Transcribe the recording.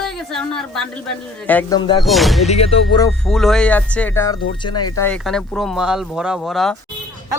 একদম দেখো এদিকে তো পুরো ফুল হয়ে যাচ্ছে, এটা আর ধরছে না, এটা এখানে পুরো মাল ভরা ভরা।